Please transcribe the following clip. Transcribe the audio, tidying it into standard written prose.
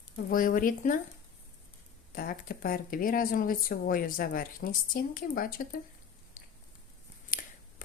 Виворітна. Так, тепер дві разом лицьовою за верхні стінки, бачите?